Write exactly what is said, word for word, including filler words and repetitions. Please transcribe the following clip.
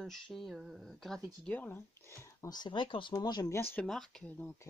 Chez euh, Graffiti Girl. Hein. C'est vrai qu'en ce moment j'aime bien cette marque, donc.